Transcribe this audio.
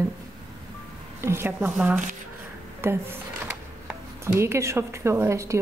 Ich habe nochmal das D geschöpft für euch, die